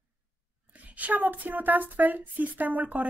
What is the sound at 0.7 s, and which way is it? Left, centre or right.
Speech, right.